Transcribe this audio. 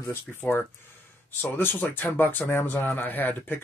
This before. So this was like 10 bucks on Amazon. I had to pick